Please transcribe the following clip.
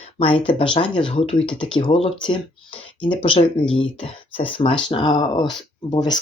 Маєте бажання, зготуйте такі голубці і не пожалієте. Це смачно, а обов'язково.